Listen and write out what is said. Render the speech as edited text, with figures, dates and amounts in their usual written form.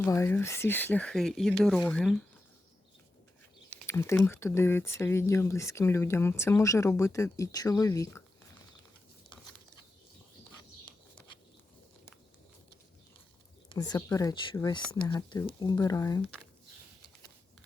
Всі шляхи і дороги тим, хто дивиться відео, близьким людям. Це може робити і чоловік. Заперечую весь негатив, убираю.